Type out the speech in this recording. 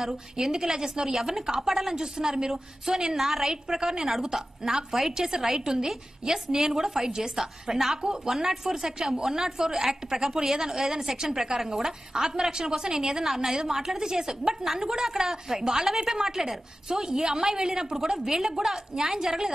ఎందుకు ఇలా చేస్తున్నారు, ఎవరిని కాపాడాలని చూస్తున్నారు మీరు? సో నేను నా రైట్ ప్రకారం నేను అడుగుతా, నాకు ఫైట్ చేసే రైట్ ఉంది. ఎస్, నేను కూడా ఫైట్ చేస్తా. నాకు 104 సెక్షన్, 104 యాక్ట్ ప్రకారం ఏదైనా సెక్షన్ ప్రకారంగా కూడా ఆత్మరక్షణ కోసం నేను ఏదైనా ఏదో మాట్లాడితే చేస్తాను. బట్ నన్ను కూడా అక్కడ వాళ్ళ వైపే మాట్లాడారు. సో ఈ అమ్మాయి వెళ్ళినప్పుడు కూడా వీళ్ళకి కూడా న్యాయం జరగలేదు.